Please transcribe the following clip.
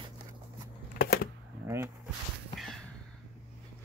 All right.